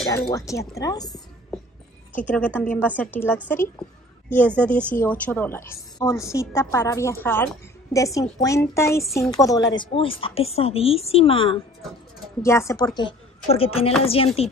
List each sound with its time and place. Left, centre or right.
0.3 s a woman's voice: centre
1.0 s a sound: centre
2.1 s a woman's voice: centre; by 11.6 s left
12.4 s a woman's voice: centre